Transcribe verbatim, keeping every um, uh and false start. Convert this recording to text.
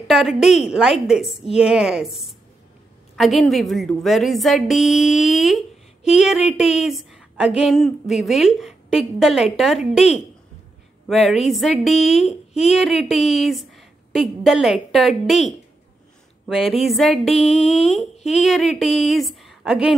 Letter D like this. Yes. Again we will do. Where is the D? Here it is. Again we will tick the letter D. Where is the D? Here it is. Tick the letter D. Where is the D? Here it is. Again.